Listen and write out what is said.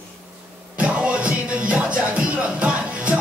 가워지는 여자 그런.